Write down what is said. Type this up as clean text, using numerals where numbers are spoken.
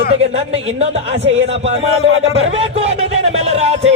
ಜೊತೆಗೆ ನನ್ನ ಇನ್ನೊಂದು ಆಸೆ ಏನಪ್ಪಾ, ಬರಬೇಕು ಅನ್ನೋದೇ ನಮ್ಮೆಲ್ಲರ ಆಸೆ.